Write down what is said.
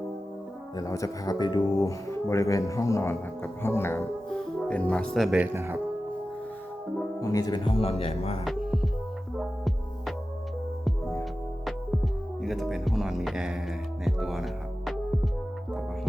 เดี๋ยวเราจะพาไปดูบริเวณห้องนอนครับกับห้องน้ำเป็น master bed นะครับ ห้องนี้จะเป็นห้องนอนใหญ่มาก นี่ครับ นี่ก็จะเป็นห้องนอนมีแอร์ในตัวนะครับ แต่ว่าห้